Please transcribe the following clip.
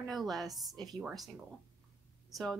No less if you are single. So.